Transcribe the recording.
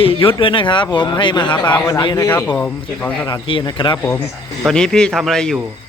ยุทธด้วยนะครับผมให้มาหาปลาวันนี้นะครับผมเจ้าของสถานที่นะครับผมตอนนี้พี่ทำอะไรอยู่